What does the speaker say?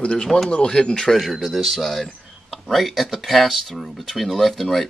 There's one little hidden treasure to this side. Right at the pass-through between the left and right